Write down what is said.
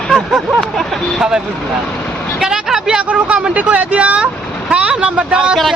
সবাই বুঝলাম। কেরা কেরা বিয়া করবো কমেন্টে কইয়া দিয়া। হ্যাঁ, নাম্বার দেওয়া আছে।